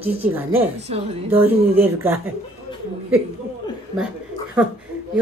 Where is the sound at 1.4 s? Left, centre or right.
Centre.